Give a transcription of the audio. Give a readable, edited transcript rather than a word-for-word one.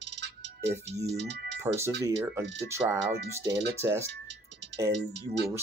If you persevere under the trial, you stand the test, and you will